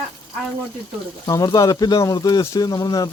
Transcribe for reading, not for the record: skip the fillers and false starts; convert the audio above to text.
അങ്ങോട്ട് ഇട്ട് കൊടുക്കുക. നമ്മുടെ അരപ്പില്ല, നമ്മുടെ ജസ്റ്റ് നമ്മൾ നേരത്തെ.